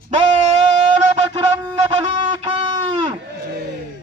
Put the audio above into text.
बोल बजरंग बली की.